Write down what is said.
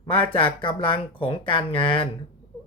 มาจากกำลังของการงาน